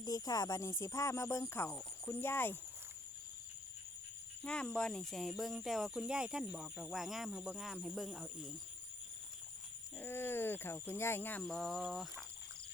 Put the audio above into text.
ดีค่ะบัดนี้สิพามาเบิ่งเขาวคุณยาย งามบ่นี่สิให้เบิ่งแต่ว่าคุณยายท่านบอกดอกว่างามหรือบ่งามให้เบิ่งเอาเอง เออเขาคุณยายงามบ่